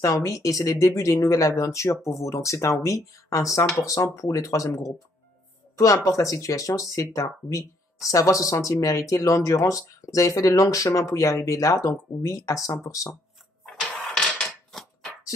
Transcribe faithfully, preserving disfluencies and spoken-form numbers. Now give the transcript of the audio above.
Un oui et c'est le début d'une nouvelle aventure pour vous. Donc, c'est un oui, un cent pour cent pour le troisième groupe. Peu importe la situation, c'est un oui. Savoir se sentir mérité, l'endurance. Vous avez fait de longs chemins pour y arriver là, donc oui à cent pour cent.